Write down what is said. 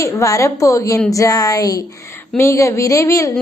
வரப்போகின்றாய். மிக விரைவில்.